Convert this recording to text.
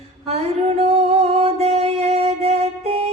ಅರುಣೋದಯದ.